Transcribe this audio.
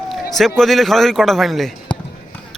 Save করে দিলে সরাসরি কোয়ার্টার ফাইনালে।